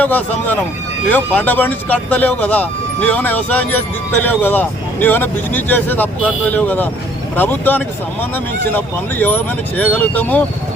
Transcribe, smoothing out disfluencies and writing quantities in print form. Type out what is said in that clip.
కదా సమాధానం. నువ్వేం పంట పండించి కట్టలేవు కదా, నువ్వేమైనా వ్యవసాయం చేసి దిక్కుతలేవు కదా, నువ్వేమైనా బిజినెస్ చేసే తప్పు కట్టలేవు కదా. ప్రభుత్వానికి సంబంధించిన పనులు ఎవరైనా చేయగలుగుతాము.